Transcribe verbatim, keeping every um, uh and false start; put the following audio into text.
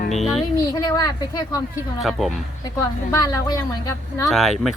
นี้ เราไม่มีเขาเรียกว่าเป็นแค่ความคิดของเรา ครับผม แต่ก่อนบ้านเราก็ยังเหมือนกับเนาะ ใช่ไม่